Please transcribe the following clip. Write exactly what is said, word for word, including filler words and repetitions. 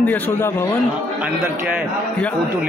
यशोदा भवन। अंदर क्या है? या- फोटो।